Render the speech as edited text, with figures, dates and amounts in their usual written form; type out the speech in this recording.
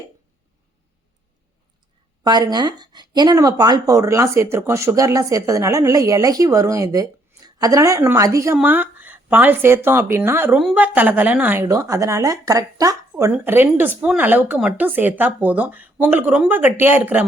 பாருங்கள், ஏன்னா நம்ம பால் பவுடர்லாம் சேர்த்துருக்கோம், சுகர்லாம் சேர்த்ததுனால நல்லா இலகி வரும் இது. அதனால் நம்ம அதிகமாக பால் சேர்த்தோம் அப்படின்னா ரொம்ப தள தளன்னு ஆகிடும். அதனால் கரெக்டாக 2 ஸ்பூன் அளவுக்கு மட்டும் சேர்த்தா போதும். உங்களுக்கு ரொம்ப கட்டியாக இருக்கிற.